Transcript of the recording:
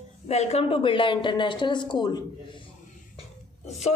Welcome to Birla International School. So